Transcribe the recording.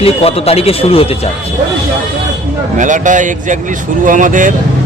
কত তারিখে শুরু হতে চাচ্ছে? মেলাটা এক্স্যাক্টলি শুরু আমাদের।